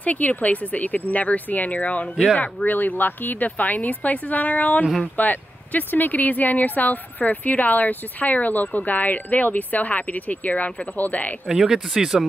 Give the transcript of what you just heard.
Take you to places that you could never see on your own. We got really lucky to find these places on our own, but just to make it easy on yourself, for a few dollars, just hire a local guide. They'll be so happy to take you around for the whole day. And you'll get to see some